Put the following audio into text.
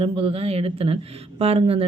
வரும்போது தான் எடுத்தேன். பாருங்கள், அந்த.